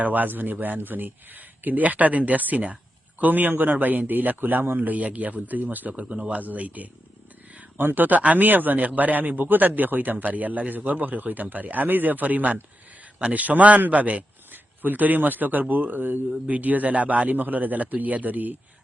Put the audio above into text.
ওয়াজ শুনি, বয়ান শুনি, কিন্তু একটা দিন দেখছি না কওমি অঙ্গনের বাইয়াইন্তে ইলা খোলা মন লইয়া গিয়া ফুলতলি মসলকের কোনো ওয়াজ যাইতে। অন্তত আমি একজন একবারে আমি বুকুত দিয়ে কইতাম পারি, আল্লাহ কাছে গর্ব করে কইতাম পারি, আমি যে পরিমাণ মানে সমানভাবে ফুলতলি মসলকের ভিডিও জেলা বা আলিমহলের জেলা তুলিয়া ধরি।